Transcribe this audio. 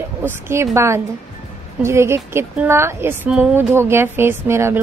उसके बाद ये देखिए कितना स्मूथ हो गया फेस मेरा।